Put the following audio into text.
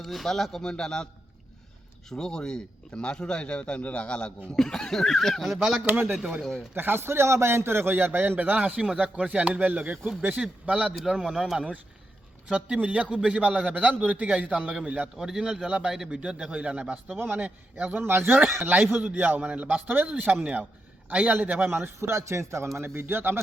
যদি বালা কমেন্ট আনা শুরু করি, তে মাসুরা হিসাবে তাইনরে রাখা লাগবো মোর। মানে বালা কমেন্ট আইতো পারে। তে খাস করি আমার ভাইয়াইন্তরে কইয়ার, ভাইয়াইন বেজান হাসি মজাক করছি আনিল ভাইর লগে, খুব বেশি বালা দিলর মনর মানুষ। সত্যি মিলিয়া খুব বেশি বালা লাগে, বেজান দূর থাকি আইছি তান লগে মিলিয়াত। অরিজিনাল যেলা বাইরে ভিডিওত দেখো ইলা নায়, বাস্তব মানে একজন মানুষর লাইফও যদি আও, মানে বাস্তবে যদি সামনে আও, আইয়ালে দেখবায় মানুষ পুরা চেঞ্জ থাকইন, মানে ভিডিওত আমরা।